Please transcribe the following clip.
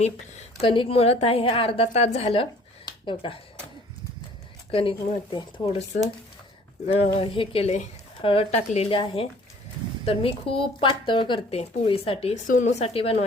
मी कणिक मळत आहे, अर्धा तास झालं. हो का, कणिक मळते. थोडंसं हे केले, हळद टाकलेले आहे. तर मी खूप पातळ करते पोळीसाठी, सोनूसाठी बनवाय.